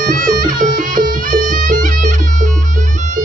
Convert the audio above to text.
(no speech)